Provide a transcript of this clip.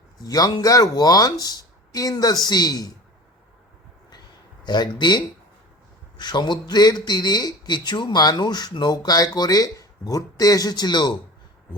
younger ones in the sea. একদিন সমুদ্রের তীরে কিছু মানুষ নৌকায় করে ঘুরতে এসেছিল।